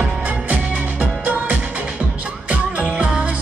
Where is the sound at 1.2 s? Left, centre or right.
Right.